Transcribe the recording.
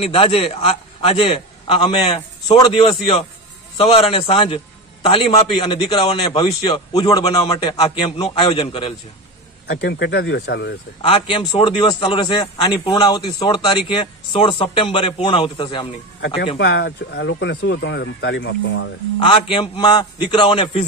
દાજે આજે અમે 16 દિવસીય સવાર અને સાંજ તાલીમ આપી અને દીકરાઓને ભવિષ્ય ઉજ્જવળ બનાવવા માટે આ કેમ્પનું આયોજન કરેલ છે. આ કેમ્પ કેટલા દિવસ ચાલુ રહેશે? આ કેમ્પ 16 દિવસ ચાલુ રહેશે. આની પૂર્ણાહુતિ 16 તારીખે 16 સપ્ટેમ્બરે પૂર્ણાહુતિ થશે આમની. આ કેમ્પમાં આ લોકોને શું તાલીમ આપવામાં આવે? આ કેમ્પમાં દીકરાઓને